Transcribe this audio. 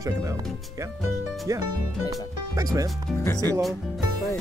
Check them out. Yeah? Yeah. Thanks, man. Thanks, man. See you later. Bye.